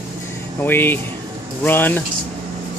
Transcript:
And we run.